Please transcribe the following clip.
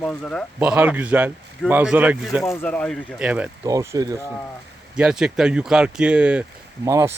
Manzara. Bahar güzel, manzara güzel. Bir manzara ayrıca. Evet, doğru söylüyorsun. Ya. Gerçekten yukarıki Manas.